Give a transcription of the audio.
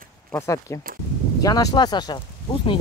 Посадки. Я нашла, Саша, вкусный.